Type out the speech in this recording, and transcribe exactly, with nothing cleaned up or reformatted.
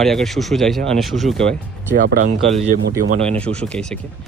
મારી આગળ શું શું જાય છે અને શું શું કહેવાય, જે આપણા અંકલ જે મોટી ઉંમરનો એને શું શું કહી શકીએ.